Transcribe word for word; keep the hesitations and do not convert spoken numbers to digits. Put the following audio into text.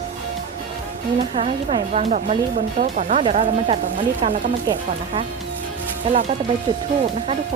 นี่นะคะให้พี่ใหม่วางดอกมะลิบนโต๊ะก่อนเนาะเดี๋ยวเราจะมาจัดดอกมะลิกันแล้วก็มาแกะก่อนนะคะ แล้วเราก็จะไปจุดธูปนะคะทุกคน